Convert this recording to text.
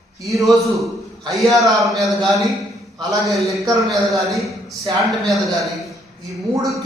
ఈరోజు ఐఆర్ఆర్ మీద కానీ, అలాగే లిక్కర్ మీద కానీ, శాండ్ మీద కానీ ఈ మూడు.